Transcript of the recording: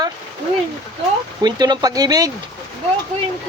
Kwento? Kwento ng pag-ibig. Ba, kwento.